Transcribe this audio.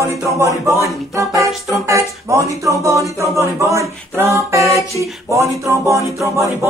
Trombone, bone, trompete, trompete, bone, trombone, trombone, bone, trompete, bone, trombone, trombone, bone.